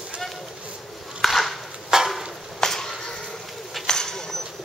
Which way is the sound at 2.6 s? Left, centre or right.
Centre.